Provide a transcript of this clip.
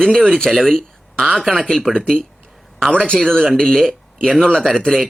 അതിൻ്റെ ഒരു ചെലവിൽ ആ കണക്കിൽപ്പെടുത്തി അവിടെ ചെയ്തത് കണ്ടില്ലേ എന്നുള്ള തരത്തിലേക്ക്.